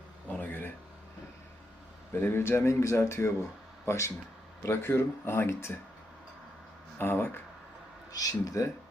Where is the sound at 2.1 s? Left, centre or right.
Left.